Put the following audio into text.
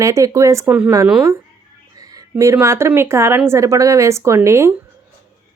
నేనైతే ఎక్కువ వేసుకుంటున్నాను, మీరు మాత్రం మీ కారానికి సరిపడగా వేసుకోండి.